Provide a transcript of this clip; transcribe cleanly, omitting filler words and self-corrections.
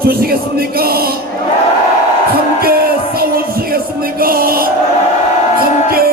주시겠습니까? 함께 싸워주시겠습니까? 함께.